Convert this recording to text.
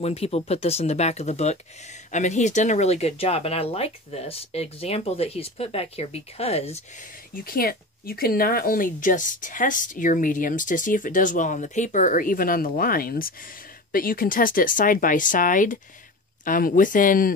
when people put this in the back of the book. I mean, he's done a really good job, and I like this example that he's put back here because you can not only just test your mediums to see if it does well on the paper or even on the lines, but you can test it side by side within.